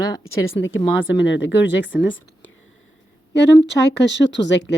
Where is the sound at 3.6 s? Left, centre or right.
Left.